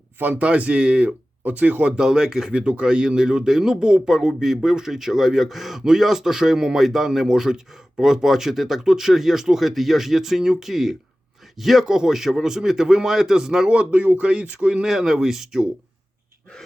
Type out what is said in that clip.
Фантазії оцих от далеких від України людей. Ну, був Парубій, бывший чоловік. Ну, ясно, що йому Майдан не можуть пробачити. Так тут ще є ж, слухайте, є ж Яценюки. Є кого ще, ви розумієте, ви маєте з народною українською ненавистю.